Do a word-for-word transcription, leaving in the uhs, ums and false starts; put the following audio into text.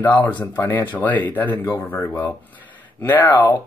dollars in financial aid. That didn't go over very well. Now,